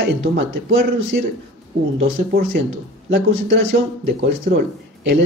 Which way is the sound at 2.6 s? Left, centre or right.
Right.